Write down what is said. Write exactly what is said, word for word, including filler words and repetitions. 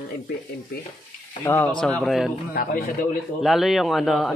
M P, M P. Oo, oh, sobra yan. Ay, siya daw ulit oh. Lalo yung ano,